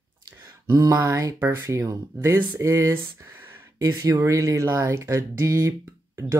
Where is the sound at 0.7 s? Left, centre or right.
Right.